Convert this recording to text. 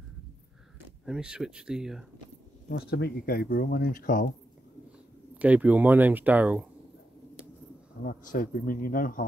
Let me switch the... Nice to meet you, Gabriel. My name's Carl. Gabriel, my name's Daryl. And like I said, we mean you no harm.